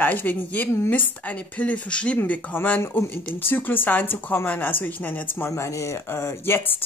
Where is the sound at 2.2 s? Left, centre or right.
Left.